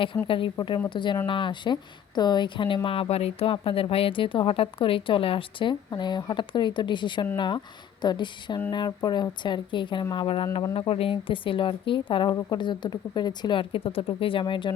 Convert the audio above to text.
এখনকার রিপোর্টের মতো যেন না আসে। তো এখানে মা আবার এই তো আপনাদের ভাইয়া যেহেতু হঠাৎ করেই চলে আসছে, মানে হঠাৎ করেই তো ডিসিশন নেওয়া, তো ডিসিশন নেওয়ার পরে হচ্ছে আর কি এখানে মা আবার রান্নাবান্না করে নিতেছিল আর কি, তাড়াহুড়ো করে যতটুকু পেরেছিল আর কি ততটুকুই জামাইয়ের জন্য।